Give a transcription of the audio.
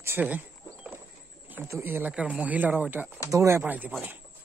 কিন্তু এই এলাকার মহিলারাও এটা দৌড়ায় পাড়াইতে পারে।